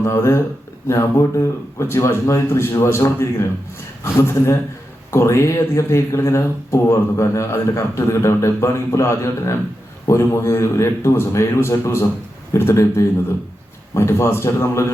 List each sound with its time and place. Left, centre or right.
0.0 s speech: left